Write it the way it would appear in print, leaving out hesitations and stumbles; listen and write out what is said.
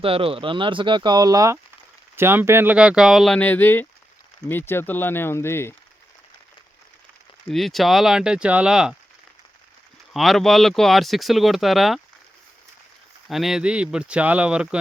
రన్నర్స్గా కావాలా, ఛాంపియన్లుగా కావాలనేది మీ చేతుల్లోనే ఉంది. ఇది చాలా అంటే చాలా 6 బాళ్ళకు 6 సిక్స్లు కొడతారా అనేది ఇప్పుడు చాలా వరకు.